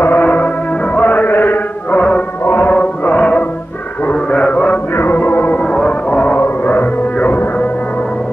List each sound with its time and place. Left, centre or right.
0.0 s music: left
0.9 s chant: left
2.0 s music: left
2.4 s music: left
4.0 s a sound: left
4.9 s music: left
5.6 s music: centre